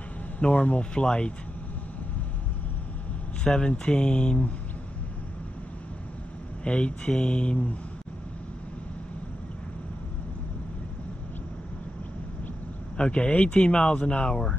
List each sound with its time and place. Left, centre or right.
0.4 s speech: left
3.4 s speech: left
6.6 s speech: left
12.9 s speech: left